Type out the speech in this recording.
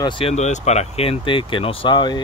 Haciendo es para gente que no sabe.